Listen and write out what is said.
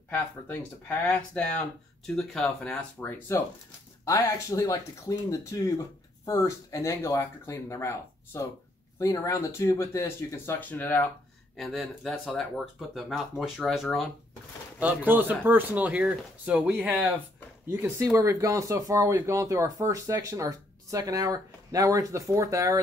Path for things to pass down to the cuff and aspirate. So I actually like to clean the tube first and then go after cleaning their mouth. So clean around the tube with this, you can suction it out, and then that's how that works. Put the mouth moisturizer on. Up close and personal here. So we have, you can see where we've gone so far. We've gone through our first section, our second hour. Now we're into the fourth hour.